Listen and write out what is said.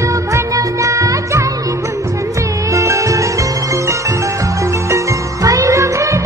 भनाउँदा जाली हुन्छन् रे। पहिलो।